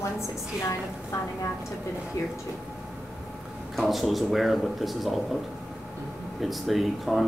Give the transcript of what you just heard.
169 of the Planning Act have been adhered to. Council is aware of what this is all about. It's the